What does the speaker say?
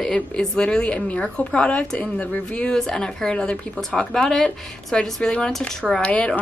It is literally a miracle product in the reviews, and I've heard other people talk about it, so I just really wanted to try it on.